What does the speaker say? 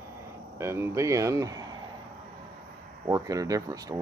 And then work at a different store.